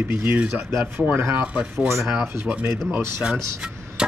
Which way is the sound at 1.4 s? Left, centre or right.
Centre.